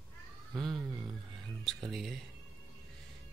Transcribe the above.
Harum sekali ya.